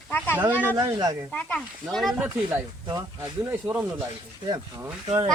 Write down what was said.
કાકા. નવીનું લાવી લાગે. કાકા. નવાઈનું નથી લાવ્યું. તો? આ જૂના શોરૂમ નું લાવ્યું છે. એમ? હા. તો.